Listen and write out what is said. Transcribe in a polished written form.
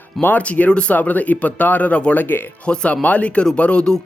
March 2026ರ ಒಳಗೆ ಹೊಸ ಮಾಲೀಕರು ಬರೋದು.